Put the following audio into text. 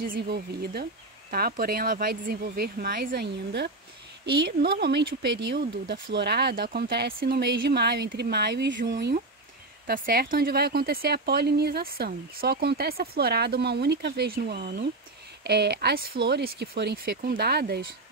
Desenvolvida, tá? Porém, ela vai desenvolver mais ainda. E normalmente o período da florada acontece no mês de maio, entre maio e junho, tá certo? Onde vai acontecer a polinização. Só acontece a florada uma única vez no ano. As flores que forem fecundadas,